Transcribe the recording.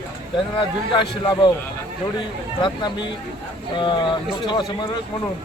त्यांना दीर्घ आयुष्य लाभावं एवढी प्रार्थना मी लोकसभा समन्वयक म्हणून.